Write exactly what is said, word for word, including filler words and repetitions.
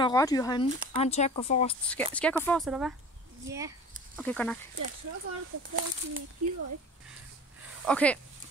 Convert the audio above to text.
Der er rådyr herinde, og han tør ikke gå forrest. Skal, skal jeg gå forrest, eller hvad? Ja. Okay, godt nok. Jeg tør godt at gå forrest, men jeg gider ikke. Okay.